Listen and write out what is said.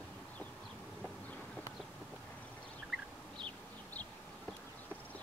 (no speech)